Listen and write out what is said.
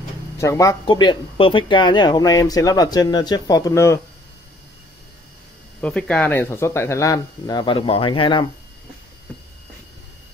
Chào các bác, cốp điện Perfect Car nhé. Hôm nay em sẽ lắp đặt trên chiếc Fortuner. Perfect Car này sản xuất tại Thái Lan và được bảo hành 2 năm.